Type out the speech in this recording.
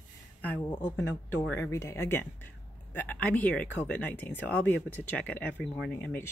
I will open the door every day. Again, I'm here at COVID-19, so I'll be able to check it every morning and make